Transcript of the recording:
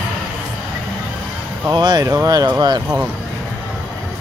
Alright, hold on.